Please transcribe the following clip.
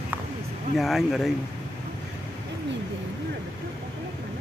Nhà anh ở đây mà. Em nhìn thì như là đợt trước có cái lúc mà.